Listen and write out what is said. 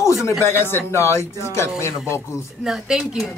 In the back. I said, no, he's got playing the vocals. No, thank you.